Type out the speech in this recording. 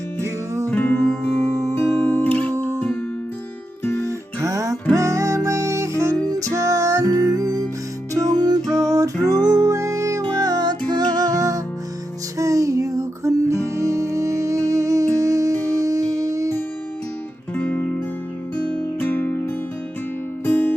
อยู่ หากแม้ไม่เห็นฉัน จงโปรดรู้ไว้ว่าเธอ ใช่อยู่คนเดียว